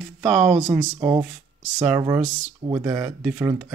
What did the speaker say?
Thousands of servers with a different